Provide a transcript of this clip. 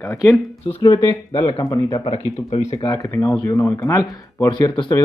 Cada quien. Suscríbete, dale a la campanita para que YouTube te avise cada que tengamos video nuevo en el canal. Por cierto, este video